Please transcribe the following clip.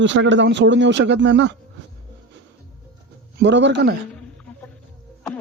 दुसऱ्याकडे जाऊन सोडून येऊ शकत नाही ना, बरोबर का नाही?